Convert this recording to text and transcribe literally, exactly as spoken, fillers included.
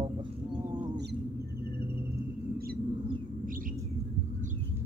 Bosku.